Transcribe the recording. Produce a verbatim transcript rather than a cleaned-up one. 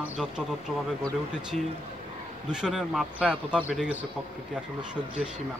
যত্রতত্রভাবে গড়ে উঠেছি। দূষণের মাত্রা এতটা বেড়ে গেছে, প্রকৃতি আসলে সহ্যের সীমা।